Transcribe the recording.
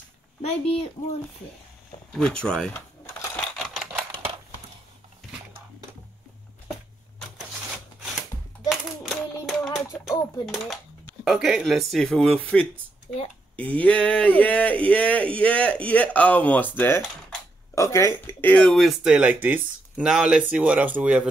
Maybe it will fit. We try. Doesn't really know how to open it. Okay, let's see if it will fit. Yeah. Yeah. Almost there. Okay, it will stay like this. Now let's see what else do we have.